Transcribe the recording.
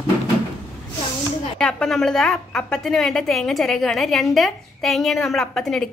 അപ്പം നമ്മളിതാ അപ്പത്തിന് വേണ്ട തേങ്ങ ചിരകുകയാണ്. 2 തേങ്ങയാണ് നമ്മൾ അപ്പത്തിന് എടുക്കുന്നത്.